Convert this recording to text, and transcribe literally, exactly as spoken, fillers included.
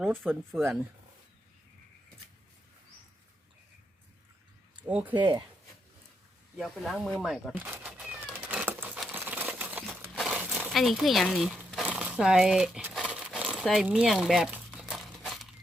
รสเฟื่อนๆ โอเค เดี๋ยวไปล้างมือใหม่ก่อน อันนี้คือหยังนี่ ใส่ใส่เมี่ยงแบบ